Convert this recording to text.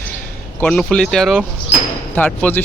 Karnaphuli 13 third position.